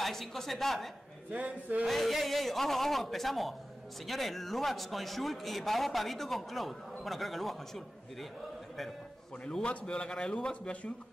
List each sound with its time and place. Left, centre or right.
0.0 s a man's voice: centre
1.3 s speech: right
1.9 s a man's voice: centre
9.5 s a man's voice: centre